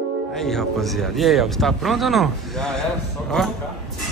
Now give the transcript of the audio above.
Aí, rapaziada. E aí, Elvis, tá pronto ou não? Já era, só colocar.